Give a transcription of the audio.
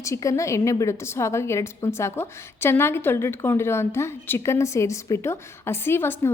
Chicken ಎಣ್ಣೆ ಬಿಡುತ್ತೆ, so ಹಾಗಾಗಿ 2 ಸ್ಪೂನ್ ಸಾಕು. ಚೆನ್ನಾಗಿ ತೊಳೆದಿಟ್ಕೊಂಡಿರುವಂಥ ಚಿಕನ್ನ ಸೇರಿಸ್ಬಿಟ್ಟು ಹಸಿ ವಾಸನೆ.